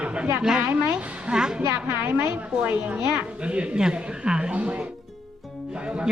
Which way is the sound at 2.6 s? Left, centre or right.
Right.